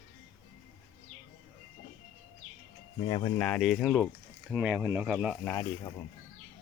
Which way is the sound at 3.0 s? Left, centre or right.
Centre.